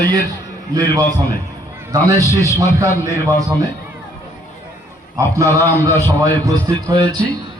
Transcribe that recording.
এর নির্বাচনে, ধানের শীষ মার্কার নির্বাচনে আপনারা আমরা সবাই উপস্থিত হয়েছি।